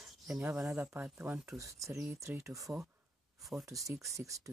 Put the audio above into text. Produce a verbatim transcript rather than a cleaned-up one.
Then you have another path, one to three, three to four, four to six, six to